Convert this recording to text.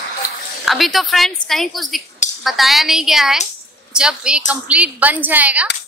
अभी तो फ्रेंड्स कहीं कुछ बताया नहीं गया है, जब ये कंप्लीट बन जाएगा।